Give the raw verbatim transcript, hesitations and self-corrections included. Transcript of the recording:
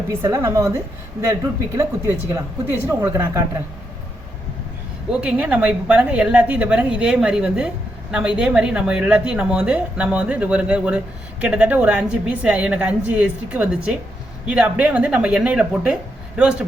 Piece எல்லாம் நம்ம வந்து இந்த டூத் பிக்கில் குத்தி வச்சுக்கலாம். குத்தி வச்சுட்டு உங்களுக்கு நான் காட்டுறேன். ஓகேங்க, நம்ம இப்போ பாருங்கள் எல்லாத்தையும் இதை பாருங்கள். இதே மாதிரி வந்து நம்ம இதே மாதிரி நம்ம எல்லாத்தையும் நம்ம வந்து நம்ம வந்து இது ஒரு ஒரு கிட்டத்தட்ட ஒரு அஞ்சு பீஸ், எனக்கு அஞ்சு ஸ்டிக்கு வந்துச்சு. இதை அப்படியே வந்து நம்ம எண்ணெயில் போட்டு ரோஸ்ட்.